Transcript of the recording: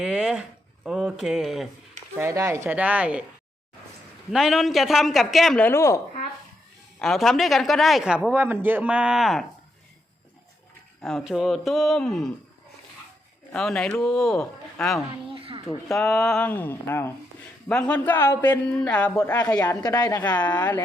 โอเค ใช้ได้ใช้ได้ นายนนท์จะทำกับแก้มเหรอลูก ครับ เอาทำด้วยกันก็ได้ค่ะ เพราะว่ามันเยอะมาก เอาโชว์ตุ้ม เอาไหนลูก เอา อันนี้ค่ะ ถูกต้องเอาบางคนก็เอาเป็นบทอาขยานก็ได้นะคะ